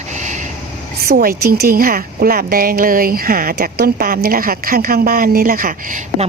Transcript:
สวยจริงๆค่ะ กุหลาบแดงเลยหาจากต้นปาล์มนี่แหละค่ะ ข้างๆบ้านนี่แหละค่ะนำ